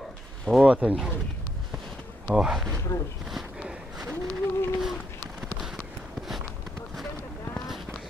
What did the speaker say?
Вот они. О.